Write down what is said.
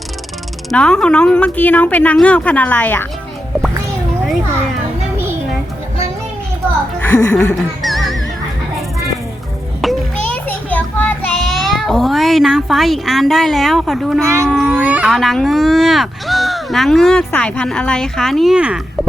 น้องของน้องเมื่อกี้น้องเป็นนางเงือกพันธุ์อะไรอ่ะ ไม่รู้ค่ะมันไม่มีบอก มีสีเขียวคลอดแล้ว โอ้ยนางฟ้าอีกอันได้แล้วขอดูหน่อยเอานางเงือก นางเงือกสายพันธุ์อะไรคะเนี่ย